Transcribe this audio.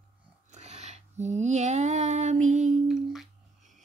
Yummy!